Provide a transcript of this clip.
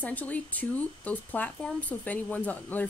Essentially to those platforms. So if anyone's on their